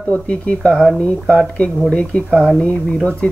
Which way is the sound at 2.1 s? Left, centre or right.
Centre.